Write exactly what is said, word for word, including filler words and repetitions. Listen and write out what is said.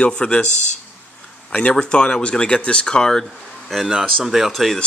For this. I never thought I was gonna get this card, and uh, someday I'll tell you the